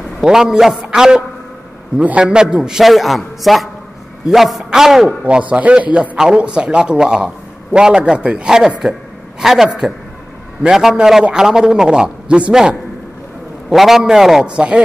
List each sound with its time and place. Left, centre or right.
0.2 s a man's voice: centre
2.8 s a man's voice: centre
5.2 s a man's voice: right
13.7 s a man's voice: centre
14.4 s a man's voice: centre